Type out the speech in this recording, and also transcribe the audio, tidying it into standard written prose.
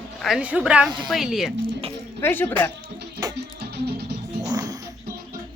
आणि शुभ्रा आमची पहिली आहे. होय शुभ्रा?